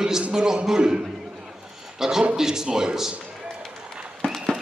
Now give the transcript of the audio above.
Ist immer noch 0. Da kommt nichts Neues.